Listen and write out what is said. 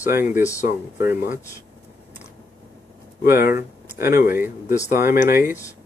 Sang this song very much. Well, anyway, this time and age,